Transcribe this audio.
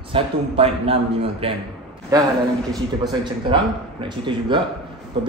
1465 gram. Dah dalam kita cerita pasal cengkerang, nak cerita juga.